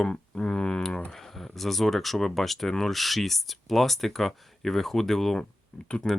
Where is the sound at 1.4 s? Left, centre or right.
Centre.